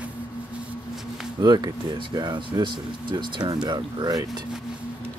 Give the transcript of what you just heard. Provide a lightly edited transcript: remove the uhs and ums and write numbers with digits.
Look at this, guys. This has just turned out great.